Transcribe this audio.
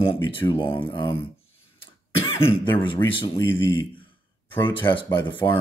Won't be too long. There was recently the protest by the farmers.